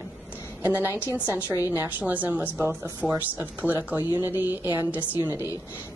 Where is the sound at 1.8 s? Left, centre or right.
Right.